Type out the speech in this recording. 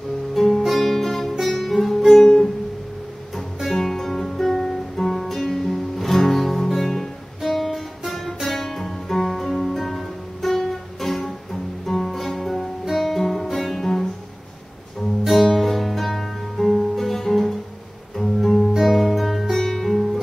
(no speech)